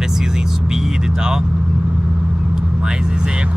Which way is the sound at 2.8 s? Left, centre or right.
Centre.